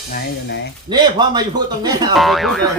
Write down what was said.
ไหนอยู่ไหน นี่พ่อมาอยู่พูดตรงนี้เอาไปพูดเลย